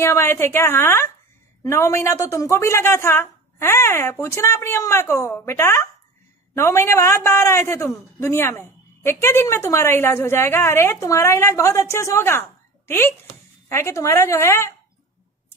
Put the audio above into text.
में आए थे क्या? हाँ, 9 महीना तो तुमको भी लगा था, हैं? पूछना अपनी अम्मा को, बेटा 9 महीने बाद बाहर आए थे तुम दुनिया में, एक के दिन में तुम्हारा इलाज हो जाएगा। अरे तुम्हारा इलाज बहुत अच्छे से होगा, ठीक है कि तुम्हारा जो है।